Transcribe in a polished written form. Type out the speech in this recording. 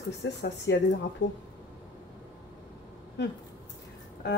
Que c'est ça, s'il y a des drapeaux?